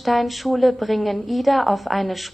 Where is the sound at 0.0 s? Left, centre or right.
Centre.